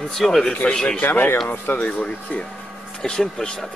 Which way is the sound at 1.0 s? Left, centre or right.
Left.